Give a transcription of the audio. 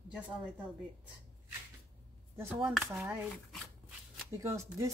Just a little bit. Just one side, because this